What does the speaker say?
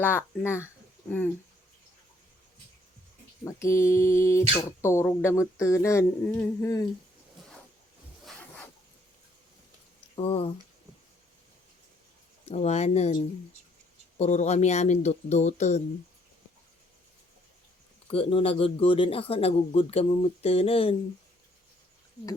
Na. Makiturturog da mettenen. Oh. Awanen. Puro kami amin dutduten. Ket no nagudguden a, ket nagudgod kami mettenen.